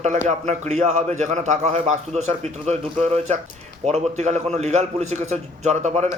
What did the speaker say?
লাগে আপনার ক্রিয়া হবে, যেখানে থাকা হয় বাস্তুদোষ আর পিতৃদোষ দুটোই রয়েছে। পরবর্তীকালে কোনো লিগাল পুলিশি কেসে জড়াতে পারেন।